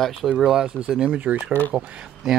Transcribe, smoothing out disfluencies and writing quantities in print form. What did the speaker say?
Actually realizes that imagery is critical.